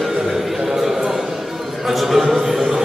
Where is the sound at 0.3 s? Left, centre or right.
Centre.